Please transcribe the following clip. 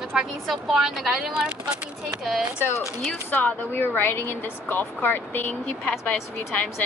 The parking's so far and the guy didn't want to fucking take us. So you saw that we were riding in this golf cart thing. He passed by us a few times.